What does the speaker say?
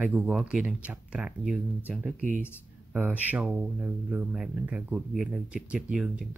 ហើយ Google គេនឹងចាប់ track យើងអញ្ចឹងទៅគេ show នៅលើ map ហ្នឹងគេ Goodwill នៅជិតជិតយើងអញ្ចឹង។